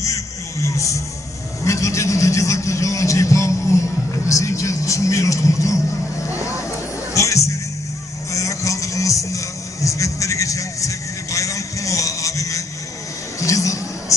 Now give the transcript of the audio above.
Yüklü oluyoruz. Me të vërtetën të gjitha këto gjëra që i pamë, unë besim që shumë mirë është bërë këtu. Bu eserin ayağa kaldırılmasında hizmetleri geçen sevgili Bayram Kumova abime Të gjitha.